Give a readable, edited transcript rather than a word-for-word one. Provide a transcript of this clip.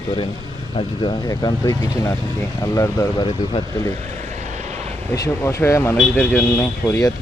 করেন। আর যদি একান্তই কিছু না থাকে, আল্লাহর দরবারে দুহাত তুলে এসব অসহায় মানুষদের জন্য ফরিয়াদ।